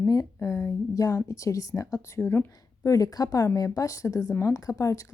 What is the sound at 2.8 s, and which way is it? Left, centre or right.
A woman's voice, left.